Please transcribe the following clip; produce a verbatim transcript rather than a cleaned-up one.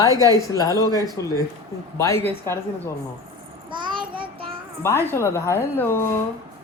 Bye guys இல்லை, hello guys சொல்லு. Bye guys கடைசியில் சொல்லணும். பாய் சொல்லாத, ஹலோ.